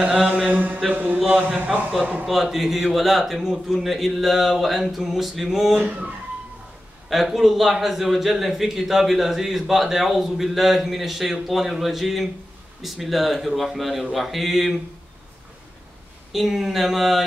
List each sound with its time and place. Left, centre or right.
0.0 s mantra: right
0.9 s a man's voice: right
1.2 s a man's voice: centre
5.8 s speech: right
7.1 s a man's voice: centre
16.3 s a man's voice: centre